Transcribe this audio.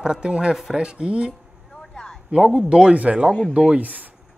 Pra ter um refresh. E logo dois, velho. Logo dois.